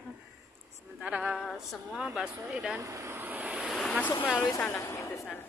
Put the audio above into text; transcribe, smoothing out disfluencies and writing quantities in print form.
Sementara semua busway dan masuk melalui sana, pintu sana.